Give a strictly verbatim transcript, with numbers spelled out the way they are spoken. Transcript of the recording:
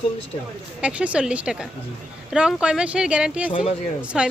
চল্লিশ টাকা। একশো চল্লিশ টাকা। রং কয় মাসের গ্যারান্টি আছে? ছয় মাস guarantee। ছয়।